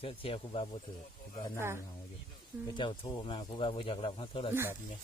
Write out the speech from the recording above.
เชียร์ครูบาบ่ถือครูบานั่งเหงาอยู่พระเจ้าโทรมาครูบาบ่อยากรับเขาโทรศัพท์เนี่ย